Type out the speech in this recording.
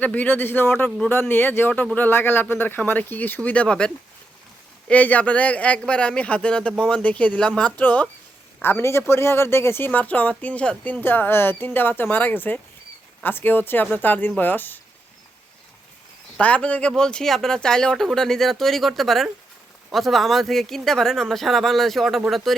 একটা ভিডিও দিয়েছিলাম auto brooder নিয়ে, যে অটো ব্রুডার লাগালে আপনাদের খামারে কী কী সুবিধা পাবেন। এই যে আপনারা একবার আমি হাতে নাতে প্রমাণ দেখিয়ে দিলাম। মাত্র আমি নিজে পরীক্ষা করে দেখেছি, মাত্র আমার তিনটা বাচ্চা মারা গেছে। আজকে হচ্ছে আপনার 4 দিন বয়স। তাই আপনাদেরকে বলছি, আপনারা চাইলে অটো ব্রুডার নিজেরা তৈরি করতে পারেন অথবা আমাদের থেকে কিনতে পারেন। আমরা সারা বাংলাদেশে অটো ব্রুডার তৈরি।